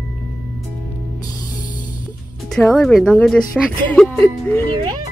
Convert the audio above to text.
Tell her, don't get distracted. You hear it?